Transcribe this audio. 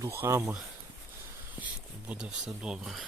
Рухами. Буде все добре.